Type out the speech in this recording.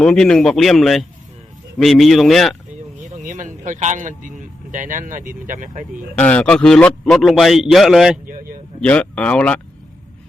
นู้นพี่หนึ่งบอกเลี่ยมเลย มีอยู่ตรงเนี้ย มีตรงนี้มันค่อนข้างมันดินมันใจนั่นหน่อยดินมันจะไม่ค่อยดี ก็คือลดลงไปเยอะเลย เยอะเยอะ เยอะเอาละ